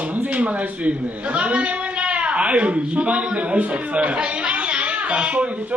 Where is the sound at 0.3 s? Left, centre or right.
Right.